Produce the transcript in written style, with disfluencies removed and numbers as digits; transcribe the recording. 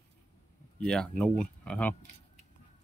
Già nu phải không?